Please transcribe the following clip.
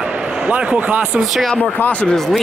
A lot of cool costumes. Check out more costumes. There's Link.